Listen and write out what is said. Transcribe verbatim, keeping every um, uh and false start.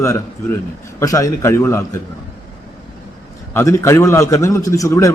ആരാ? ഇവർ തന്നെ. പക്ഷെ അതിന് കഴിവുള്ള ആൾക്കാർ വേണം. അതിന് കഴിവുള്ള ആൾക്കാർ, നിങ്ങൾ ചിന്തിച്ചു നോക്ക്, ഇവിടെ.